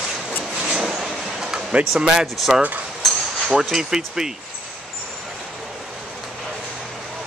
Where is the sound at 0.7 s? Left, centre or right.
Centre.